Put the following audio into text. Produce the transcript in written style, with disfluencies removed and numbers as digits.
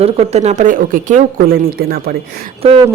করতে না পারে, ওকে কেউ কোলে নিতে না পারে। তো।